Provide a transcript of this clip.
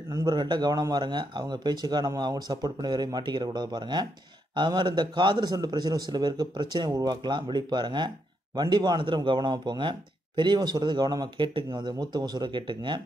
நண்பர்கள்ட்ட கவனமாக இருங்க. அவங்க பேச்சுக்காக நம்ம அவங்க சப்போர்ட் பண்ணி வரையும் மாட்டிக்கிற கூடாது பாருங்கள். அது மாதிரி இந்த காதல் சொல்ற பிரச்சனை சில பேருக்கு பிரச்சனை உருவாக்கலாம், விழிப்பாருங்க. வண்டி வாகனத்தில் கவனமாக போங்க. பெரியவங்க சொல்கிறது கவனமாக கேட்டுக்குங்க, வந்து மூத்தவங்க சொல்கிறத கேட்டுக்குங்க.